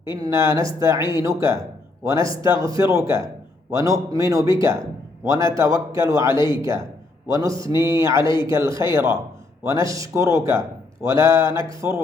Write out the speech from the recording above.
ইন্না নাস্তাঈনুকা ওয়া নাস্তাগফিরুকা ওয়া নু'মিনু বিকা ওয়া নাতাওয়াক্কালু আলাইকা ওয়া নুসনি আলাইকাল খায়রা ওয়া নাশকুরুকা ওয়া লা নাকফুরুকা।